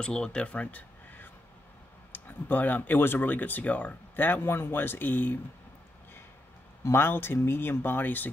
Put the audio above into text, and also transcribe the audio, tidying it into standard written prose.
Was a little different, but it was a really good cigar. That one was a mild to medium body cigar.